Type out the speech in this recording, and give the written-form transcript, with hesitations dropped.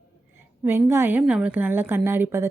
வெங்காயம் நம்மளுக்கு நல்லா கண்ணாடி பதத்துக்கு.